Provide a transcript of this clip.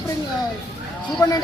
Superintendent.